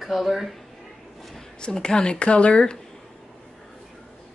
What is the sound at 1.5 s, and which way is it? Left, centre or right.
Speech, left.